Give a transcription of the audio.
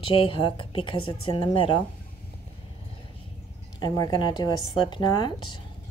J hook because it's in the middle. And we're going to do a slip knot.